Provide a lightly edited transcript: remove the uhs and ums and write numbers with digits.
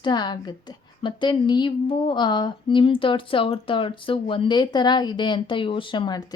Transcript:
ಆಗುತ್ತೆ. ಮತ್ತು ನೀವು ನಿಮ್ಮ ಥಾಟ್ಸು ಅವ್ರ ಥಾಟ್ಸು ಒಂದೇ ಥರ ಇದೆ ಅಂತ ಯೋಚನೆ ಮಾಡ್ತೀರ.